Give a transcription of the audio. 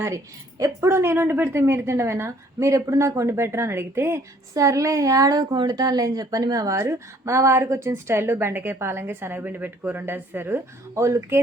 ఎప్పుడు నేను వండి పెడితే మీరు తినడమేనా, మీరు ఎప్పుడు నాకు వండి పెట్టరా అని అడిగితే, సర్లే ఏడో వండుతానులే అని చెప్పని మా వారికి వచ్చిన స్టైల్లో బెండకాయ పాలంగా శనగపిండి పెట్టి కూర వండేస్తారు. ఓ లుక్.